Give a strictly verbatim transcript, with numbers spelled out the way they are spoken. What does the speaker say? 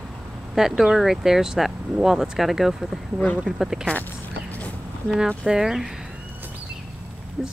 That door right there is that wall that's gotta go for the where we're gonna put the cats. And then out there is